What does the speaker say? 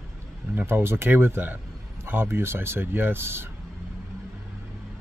And if I was okay with that. Obvious, I said yes.